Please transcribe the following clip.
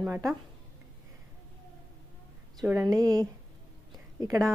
అనమాట. చూడండి ఇక్కడ.